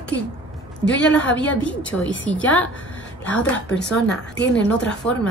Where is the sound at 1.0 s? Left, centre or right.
Centre.